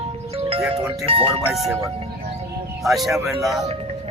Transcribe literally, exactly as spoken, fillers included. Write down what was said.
हे twenty four by seven. अशा वेळेला.